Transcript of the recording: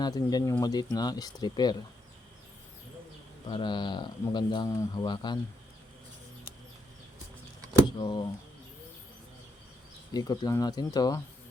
Natin dyan yung maliit na stripper para magandang hawakan. So, ikot lang natin to.